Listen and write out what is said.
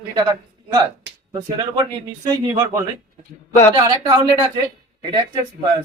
20 টাকা সিঙ্গেল। তো সেটার উপর নিশ্চয়ই নির্ভর করবে। আমাদের আরেকটা আউটলেট আছে, এটা হচ্ছে।